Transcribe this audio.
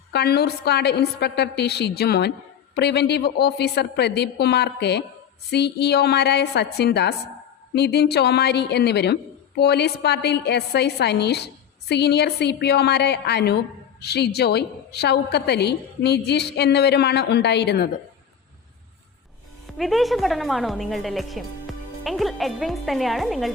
Kannur squad inspector T Shijumon, preventive officer Pradeep Kumar K, സിഇഒമാരായ Sachin Das, Nitin Chomari എന്നിവരും police പാർട്ടിയിൽ SI Saneesh, senior സിപിഒമാരായ Anoop, Shijoy, Shoukathali, Nijeesh എന്നിവരുമാണ് ഉണ്ടായിരുന്നത്. വിദേശ പഠനമാണോ നിങ്ങളുടെ ലക്ഷ്യം? എങ്കിൽ എഡ്വിങ്സ് തന്നെയാണ് നിങ്ങളുടെ.